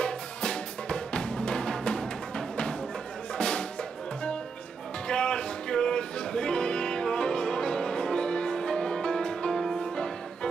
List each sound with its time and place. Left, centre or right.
0.0 s music: left
5.0 s music: left